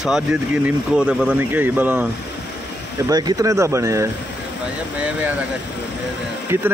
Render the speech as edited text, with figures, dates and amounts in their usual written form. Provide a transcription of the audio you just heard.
ساجد کی نمکو تے پتہ نہیں کیہی بلا۔ ایہہ بھائی کتنے دا بنیا ہے؟ بھائی، میوے دا گٹو، میوے۔ کتنے؟